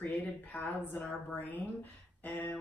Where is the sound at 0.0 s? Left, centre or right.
Left.